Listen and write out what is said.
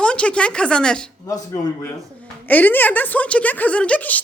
Son çeken kazanır. Nasıl bir oyun bu ya? Elini yerden son çeken kazanacak işte.